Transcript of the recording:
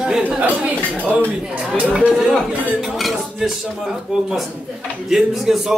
Әумин. Әумин. Еш жамандық болмасын. Денімізге сау.